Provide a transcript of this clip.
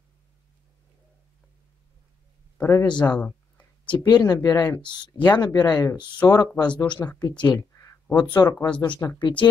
Провязала. Теперь я набираю 40 воздушных петель. Вот 40 воздушных петель.